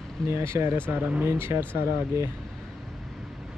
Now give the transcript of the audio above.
नया शहर है सारा, मेन शहर सारा आगे है।